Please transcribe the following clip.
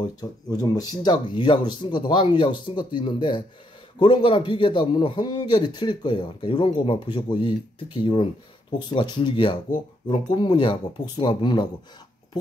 요즘 뭐 신작 유약으로 쓴 것도 화학 유약으로 쓴 것도 있는데 그런 거랑 비교하다 보면 한결이 틀릴 거예요. 그러니까 이런 것만 보셨고, 특히 이런 복숭아 줄기하고 이런 꽃무늬하고 복숭아 무늬하고.